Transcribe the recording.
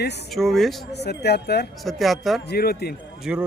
24 77 77 03. 0.